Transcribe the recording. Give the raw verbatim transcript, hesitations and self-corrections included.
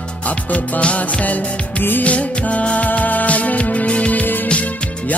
අප පාසල් ගිය කාලයේ.